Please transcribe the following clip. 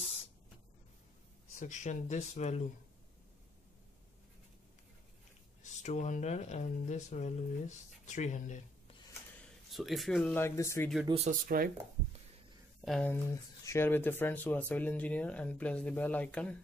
Section, this value is 200 and this value is 300. So if you like this video, do subscribe and share with your friends who are civil engineer and press the bell icon.